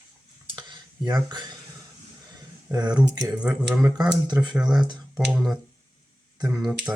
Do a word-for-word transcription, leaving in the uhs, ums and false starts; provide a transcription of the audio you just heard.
Як руки вимикаю ультрафіолет, повна темнота.